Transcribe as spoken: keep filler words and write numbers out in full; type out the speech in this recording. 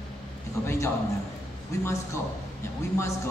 We must go. Yeah, we must go.